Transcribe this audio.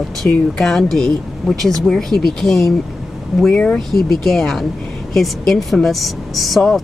To Gandhi, which is where he began his infamous salt.